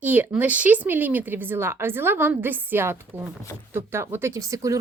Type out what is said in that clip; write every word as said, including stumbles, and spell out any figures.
І не шість міліметрів взяла, а взяла вам десятку. Тобто, от ці всі кольори.